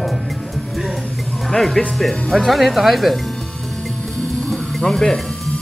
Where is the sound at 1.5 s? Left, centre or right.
Centre.